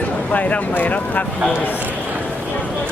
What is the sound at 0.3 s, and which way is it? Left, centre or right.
Speech, left.